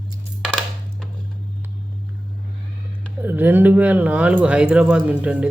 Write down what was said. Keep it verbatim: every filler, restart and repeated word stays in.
రెండు వేల నాలుగు హైదరాబాద్ మింట్ అండి.